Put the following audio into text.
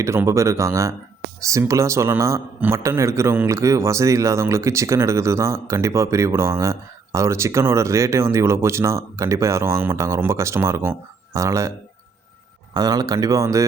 ரொம்ப பேர் இருக்காங்க. சிம்பிளாக சொல்லணும்னா மட்டன் எடுக்கிறவங்களுக்கு, வசதி இல்லாதவங்களுக்கு சிக்கன் எடுக்கிறதுக்கு தான் கண்டிப்பாக பிரியப்படுவாங்க. அதோட சிக்கனோட ரேட்டே வந்து இவ்வளோ போச்சுன்னா கண்டிப்பாக யாரும் வாங்க மாட்டாங்க, ரொம்ப கஷ்டமாக இருக்கும். அதனால் கண்டிப்பாக வந்து.